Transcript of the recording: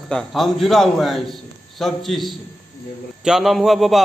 हम जुड़ा हुआ है इससे, सब चीज़ से। क्या नाम हुआ बाबा?